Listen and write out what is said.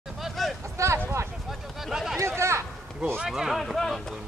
Голосом, да, наверное, только надо было.